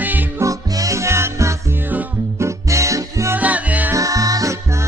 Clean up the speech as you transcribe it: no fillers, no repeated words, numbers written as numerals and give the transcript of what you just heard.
Dijo que ella nació en Ciudad de Alta.